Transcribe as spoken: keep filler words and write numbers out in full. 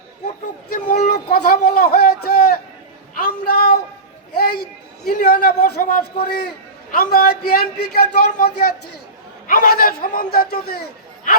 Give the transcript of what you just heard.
কটূক্তিমূলক কথা বলা হয়েছে। আমরাও এই ইউনিয়নে বসবাস করি, আমরা বিএনপিকে জন্ম দিয়েছি। আমাদের সম্বন্ধে যদি।